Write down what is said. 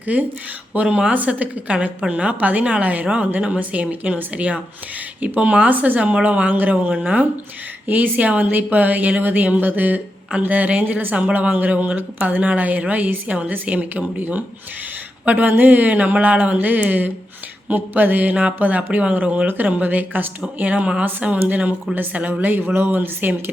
ஒரு மாதத்துக்கு கணக்கு பண்ணால் 14,000 ரூபா வந்து நம்ம சேமிக்கணும், சரியா? இப்போ மாத சம்பளம் வாங்குறவங்கன்னா ஈஸியாக வந்து இப்போ 70 80 அந்த ரேஞ்சில் சம்பளம் வாங்குறவங்களுக்கு 14,000 ரூபா ஈஸியாக வந்து சேமிக்க முடியும். பட் வந்து நம்மளால் வந்து 30 40 அப்படி வாங்குறவங்களுக்கு ரொம்பவே கஷ்டம். ஏன்னா மாதம் வந்து நமக்குள்ள செலவில் இவ்வளோ வந்து சேமிக்கிறது.